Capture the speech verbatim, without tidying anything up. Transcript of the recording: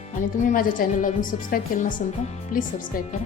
आणि तुम्ही माझ्या चॅनलला अजून सबस्क्राईब केलं नसेल तर प्लीज सबस्क्राईब करा.